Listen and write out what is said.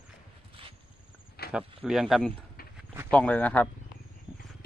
ครับเรียงกัน ถูกต้องเลยนะครับ